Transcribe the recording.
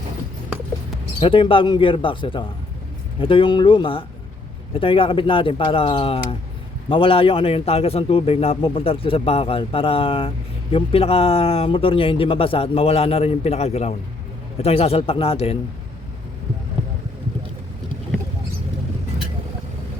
Ito yung bagong gearbox ito. Ito yung luma. Ito yung kakabit natin para mawala yung ano, yung tagas ng tubig na pupunta rito sa bakal para yung pinaka motor niya hindi mabasa at mawala na rin yung pinaka ground. Ito ang isasalpak natin.